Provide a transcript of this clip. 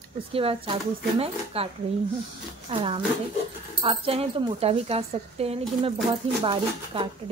उसके बाद चाकू से मैं काट रही हूँ आराम से। आप चाहें तो मोटा भी काट सकते हैं, लेकिन मैं बहुत ही बारीक काट।